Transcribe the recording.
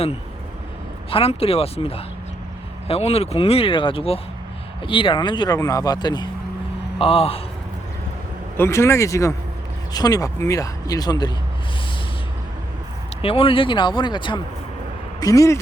화남뜰에 왔습니다. 오늘이 공휴일이라 가지고 일 안 하는 줄 알고 나와봤더니 엄청나게 지금 손이 바쁩니다. 일손들이. 오늘 여기 나와보니까 참 비닐.